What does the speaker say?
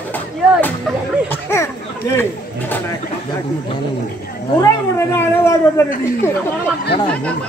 குரல்.